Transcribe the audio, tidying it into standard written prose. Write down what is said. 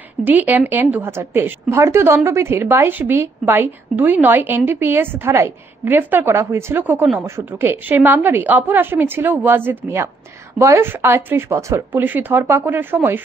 DMN 2023। ভারতীয় দণ্ডবিধির 22B/29 NDPS ধারায় গ্রেফতার করা হয়েছিল খোকন নমশূদ্রকে। সেই মামলারই অপর আসামি ছিল ওয়াজিদ মিয়া, বয়স 38 বছর। পুলিশি ধরপাকড়ের সময়